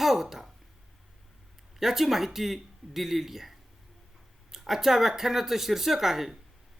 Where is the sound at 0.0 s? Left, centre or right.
Centre.